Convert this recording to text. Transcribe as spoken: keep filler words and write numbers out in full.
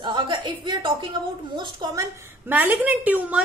अगर if we are talking about most common malignant tumor.